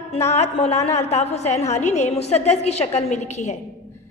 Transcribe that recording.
नात मौलाना अल्ताफ़ हुसैन हाली ने मुसद्दस की शक्ल में लिखी है।